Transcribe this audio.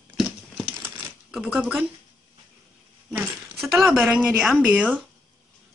Kebuka bukan? Nah, setelah barangnya diambil,